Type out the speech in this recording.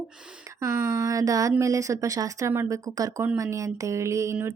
ಅದಾದಮೇಲೆ ಸ್ವಲ್ಪ ಶಾಸ್ತ್ರ ಮಾಡಬೇಕು, ಕರ್ಕೊಂಡು ಬನ್ನಿ ಅಂತ ಹೇಳಿ.